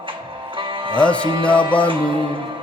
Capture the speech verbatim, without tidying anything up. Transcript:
Asinabanu.